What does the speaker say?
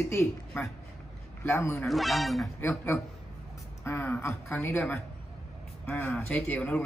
ตี้มา ล้างมือนะลูกล้างมือนะเร็วเร็ว อ่ะครั้งนี้ด้วยมา ใช้เจลนะลูก。